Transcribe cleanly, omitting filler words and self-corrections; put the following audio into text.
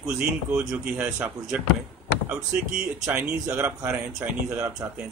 Cuisine को, जो कि है शाहपुर जट में। I would say कि चाइनीज़ अगर आप खा रहे हैं, चाइनीज़ अगर आप चाहते हैं।